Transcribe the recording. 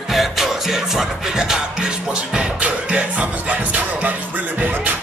At us, trying to figure out bitch what she gon' cut. I'm just like a squirrel, I just really wanna.